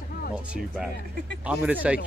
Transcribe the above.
Not too bad. I'm going to take